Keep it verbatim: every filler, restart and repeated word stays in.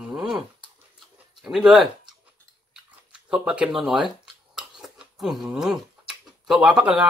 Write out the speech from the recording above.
แบบนี้เลย ทบปลาเค็มหน่อยๆ อือหือ ตัวหวานพักกันนา